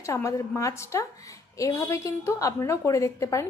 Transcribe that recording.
আমাদের মাছটা এভাবে কিন্তু আপনারাও করে দেখতে পারেন।